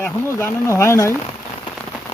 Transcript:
এখনও জানানো হয় নাই।